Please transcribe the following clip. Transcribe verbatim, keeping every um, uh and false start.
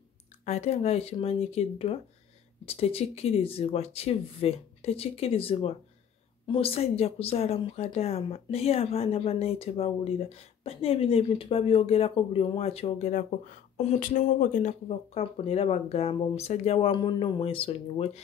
Ate nga ekimanyikiddwa nti tekikkirizibwa, kivve tekikkirizibwa musajja kuzaala mu kadaama, naye abaana bannaye tebawulira. Bannaye bino ebintu babyogerako, buli omu akyogerako. Omuntu ne bw'oba ogenda kuva ku kampuni era bagamba omusajja wa munno mwesonyiwe.